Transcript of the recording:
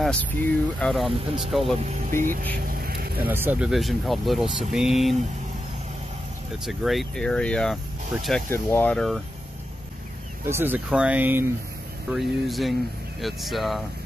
Last few out on Pensacola Beach in a subdivision called Little Sabine. It's a great area, protected water. This is a crane we're using. It's